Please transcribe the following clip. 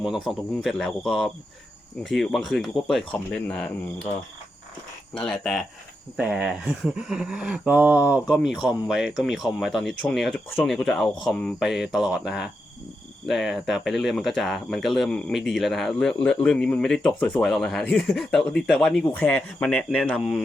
โมง2 ทุ่มครึ่งเสร็จแล้วกูก็ บางทีบางคืนกูก็เปิดคอมเล่นนะฮะก็ นั่นแหละแต่ ก็มีคอมไว้ตอนนี้ช่วงนี้ก็จะเอาคอมไปตลอดนะฮะ แต่ไปเรื่อยๆมันก็เริ่มไม่ดีแล้วนะฮะเรื่องนี้มันไม่ได้จบสวยๆหรอกนะฮะ แต่ว่านี่กูแค่มาแนะนำ